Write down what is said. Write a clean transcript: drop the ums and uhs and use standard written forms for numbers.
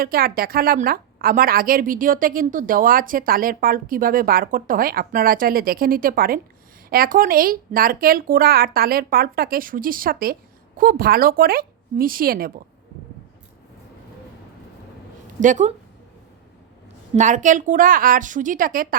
আর দেখালাম না, আমার আগের ভিডিওতে কিন্তু দেওয়া আছে তালের পাল্প কিভাবে বার করতে হয়, আপনারা চাইলে দেখে নিতে পারেন। এখন এই নারকেল কোড়া আর তালের পাল্পটাকে সুজির সাথে খুব ভালো করে মিশিয়ে নেব। দেখুন, নারকেল কুড়া আর সুজিটাকে।